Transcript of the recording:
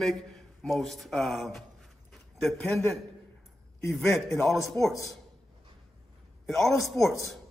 Most dependent event in all of sports. In all of sports.